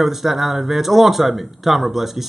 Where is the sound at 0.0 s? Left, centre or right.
Centre.